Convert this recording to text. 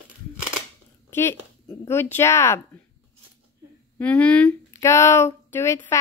Good job. Go. Do it fast.